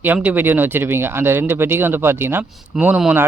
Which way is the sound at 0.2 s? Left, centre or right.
Right.